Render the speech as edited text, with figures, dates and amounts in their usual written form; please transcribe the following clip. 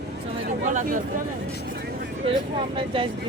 সবাইকে বলা দরকার। এরকম আমরা যাই।